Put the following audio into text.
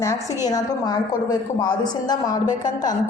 ಸ್ನ್ಯಾಕ್ಸಿಗೆ ಏನಾದರೂ ಮಾಡಿಕೊಡ್ಬೇಕು, ಭಾಳ ದಿವಸದಿಂದ ಮಾಡ್ಬೇಕಂತ.